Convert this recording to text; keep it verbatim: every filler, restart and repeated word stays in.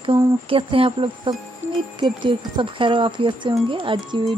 कैसे हैं आप लोग सब? उम्मीद करती हूँ कि सब खैर आफियत से होंगे। आज की।